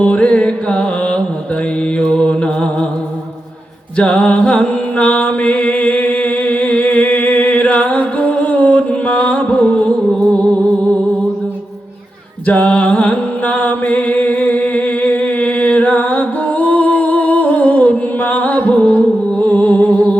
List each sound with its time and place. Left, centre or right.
0.0 s music: left
2.0 s mantra: left
3.9 s mantra: left
12.5 s music: left